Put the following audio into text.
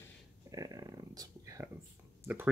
And we have the